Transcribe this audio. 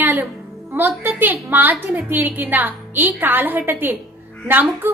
മൊത്തത്തിൽ മാറ്റമെത്തിയിരിക്കുന്ന ഈ കാലഘട്ടത്തിൽ നമുക്ക്.